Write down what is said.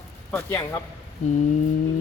สอดแจ้งครับ อืม